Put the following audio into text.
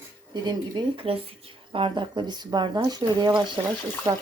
Dediğim gibi klasik bardakla bir su bardağı. Şöyle yavaş yavaş ıslat.